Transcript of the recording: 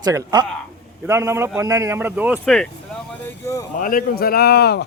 ഇതാണ് നമ്മളെ പൊന്നാനി, നമ്മുടെ ദോസ്ത്. മാലേക്കും സലാം.